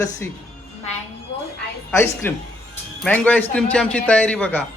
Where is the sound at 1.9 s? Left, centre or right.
Centre.